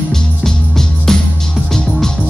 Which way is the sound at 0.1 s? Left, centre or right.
Centre.